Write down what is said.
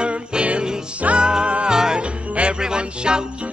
Inside. Everyone shout.